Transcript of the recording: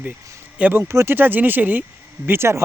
এবং প্রতিটা জিনিসেরই বিচার হবে।